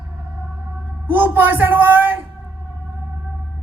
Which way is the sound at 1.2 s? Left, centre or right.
Right.